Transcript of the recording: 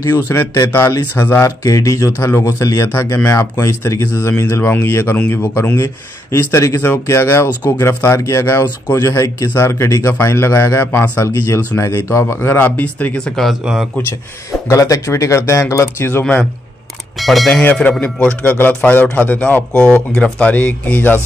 थी, उसने 43,000 KD जो था लोगों से लिया था कि मैं आपको इस तरीके से ज़मीन दिलवाऊंगी, ये करूंगी, वो करूंगी। इस तरीके से वो किया गया, उसको गिरफ्तार किया गया, उसको जो है 21,000 KD का फ़ाइन लगाया गया, 5 साल की जेल सुनाई गई। तो अब अगर आप भी इस तरीके से कुछ गलत एक्टिविटी करते हैं, गलत चीज़ों में पढ़ते हैं या फिर अपनी पोस्ट का गलत फ़ायदा उठा देते हैं, आपको गिरफ्तारी की जा।